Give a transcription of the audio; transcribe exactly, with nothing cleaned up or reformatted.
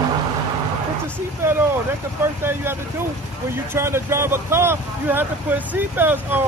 Put your seatbelt on. That's the first thing you have to do when you're trying to drive a car. You have to put seatbelts on.